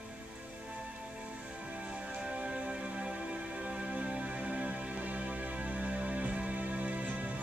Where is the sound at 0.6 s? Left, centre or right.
Centre.